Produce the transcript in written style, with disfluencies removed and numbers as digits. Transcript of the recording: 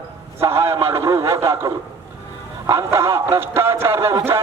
ಸಹಾಯ ಮಾಡಿದ್ರು, ಓಟ್ ಹಾಕಿದ್ರು. ಅಂತಹ ಭ್ರಷ್ಟಾಚಾರದ ವಿಚಾರ.